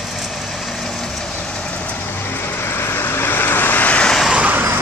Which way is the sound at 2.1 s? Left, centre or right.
Left.